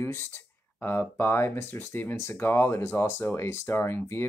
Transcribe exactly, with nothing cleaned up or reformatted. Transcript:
Uh, by Mister Steven Seagal. It is also a starring vehicle.